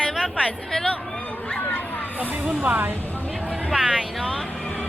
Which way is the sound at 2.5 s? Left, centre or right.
Right.